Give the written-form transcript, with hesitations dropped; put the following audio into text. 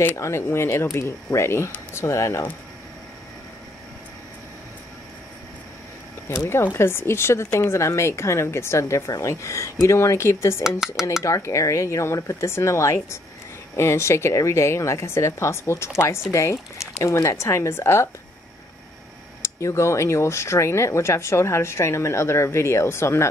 Date on it when it'll be ready so that I know. There we go, because each of the things that I make kind of gets done differently. You don't want to keep this in a dark area. You don't want to put this in the light and shake it every day. And like I said, if possible, twice a day. And when that time is up, you'll go and you'll strain it, which I've showed how to strain them in other videos, so I'm not